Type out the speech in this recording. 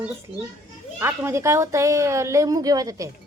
बसली आतमध्ये काय होतंय, लय मुगे होते ते.